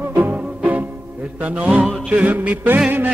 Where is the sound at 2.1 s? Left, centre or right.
Right.